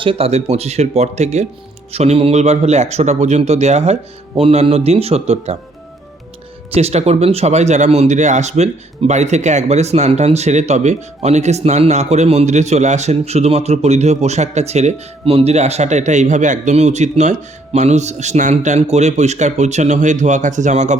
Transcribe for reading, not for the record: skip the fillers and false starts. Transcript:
তাদের 25-এর পর থেকে শনি মঙ্গলবার হলে 100টা পর্যন্ত দেওয়া হয়, অন্যান্য দিন 70টা। চেষ্টা করবেন সবাই যারা মন্দিরে আসবেন বাড়ি থেকে একবারে স্নান টান সেরে, তবে অনেকে স্নান না করে মন্দিরে চলে আসেন, শুধুমাত্র পরিধেয় পোশাকটা ছেড়ে মন্দিরে আসাটা এটা এইভাবে একদমই উচিত নয়। মানুষ স্নান টান করে পরিষ্কার পরিচ্ছন্ন হয়ে ধোয়া কাচা জামা কাপড়।